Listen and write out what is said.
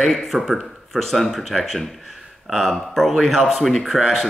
Great for sun protection. Probably helps when you crash.